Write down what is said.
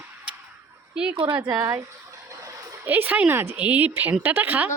কি করা যায়? এই সাইনাজ, এই ফ্যানটাটা খা।